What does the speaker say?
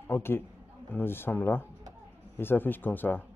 Ok, nous y sommes là. Il s'affiche comme ça.